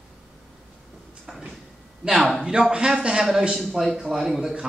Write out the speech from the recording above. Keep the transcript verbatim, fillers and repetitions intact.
Now, you don't have to have an ocean plate colliding with a